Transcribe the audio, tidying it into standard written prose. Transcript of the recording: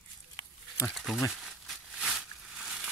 มา ถุงไหม